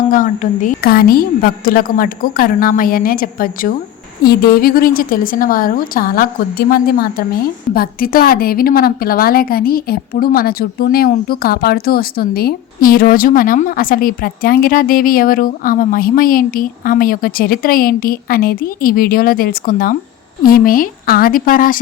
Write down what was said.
ఉంటుంది. కానీ భక్తులకు మటుకు కరుణామయ్యనే చెప్పొచ్చు. ఈ దేవి గురించి తెలిసిన వారు చాలా కొద్ది మంది మాత్రమే. భక్తితో ఆ దేవిని మనం పిలవాలే కానీ ఎప్పుడూ మన చుట్టూనే ఉంటూ కాపాడుతూ వస్తుంది. ఈ రోజు మనం అసలు ఈ ప్రత్యంగిరా దేవి ఎవరు, ఆమె మహిమ ఏంటి, ఆమె యొక్క చరిత్ర ఏంటి అనేది ఈ వీడియోలో తెలుసుకుందాం. ఈమె ఆదిపరాశక్తి.